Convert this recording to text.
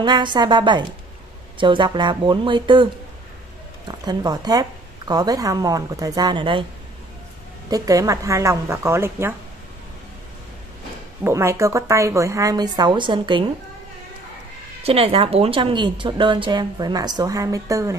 Ngang size 37, chiều dọc là 44. Đó, thân vỏ thép có vết hao mòn của thời gian ở đây. Thiết kế mặt hai lòng và có lịch nhá. Bộ máy cơ cốt tay với 26 chân kính. Trên này giá 400.000, chốt đơn cho em với mã số 24 này.